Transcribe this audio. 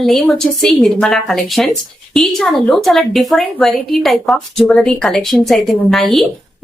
Name వచ్చేసి Nirmala collections. ఈ ఛానల్లో చాలా different variety type of jewellery collections అయితే ఉన్నాయి.